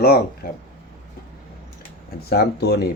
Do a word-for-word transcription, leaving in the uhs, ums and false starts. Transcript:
ร่องครับ อันสามตัวนี่